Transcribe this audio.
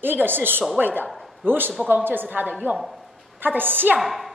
一个是所谓的如实不空，就是它的用，它的相。